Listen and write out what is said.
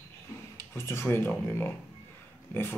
Vous souffrez énormément. Mais il faut